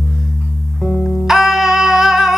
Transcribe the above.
I